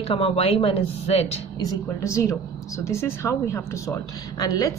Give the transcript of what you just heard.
Comma y minus z is equal to 0. So this is how we have to solve. And let's